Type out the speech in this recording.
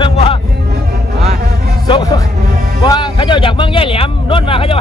บ่ ว่าเขาเจ้าอยากเบิ่งยายแหลม นนท์ว่าเขาเจ้า